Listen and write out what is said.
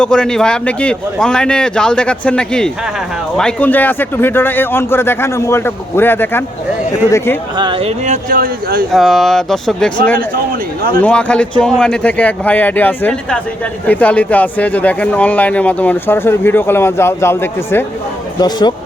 করে নি ভাই, আপনি কি অনলাইনে জাল দেখাচ্ছেন নাকি? হ্যাঁ। ভাই কোন জায়গায় আছে একটু ভিডিওটা অন করে দেখান, ওই মোবাইলটা ঘুরে দেখান একটু দেখি। হ্যাঁ, এই নিয়ে হচ্ছে ওই দর্শক দেখছিলেন নোয়াখালী চৌমুহনী থেকে এক ভাই আইডি আছেন, ইতালিতে আছে। যে দেখেন অনলাইনের মাধ্যমে সরাসরি ভিডিও কলের মাধ্যমে জাল দেখতেছে দর্শক।